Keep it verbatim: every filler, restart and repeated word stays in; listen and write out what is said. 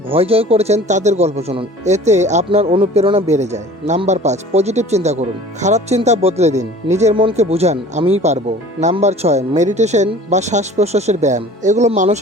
ভয় জয় করেছেন তাদের গল্প শুনুন, এতে আপনার অনুপ্রেরণা বেড়ে যায়। নাম্বার পাঁচ, পজিটিভ চিন্তা করুন। খারাপ চিন্তা বদলে দিন, নিজের মনকে বুঝান, আমিই পারবো। নাম্বার ছয়, মেডিটেশন বা শ্বাস প্রশ্বাসের ব্যায়াম। এগুলো মানসিক।